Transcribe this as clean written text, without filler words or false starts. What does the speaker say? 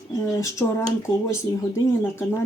Щоранку о 8 годині на каналі.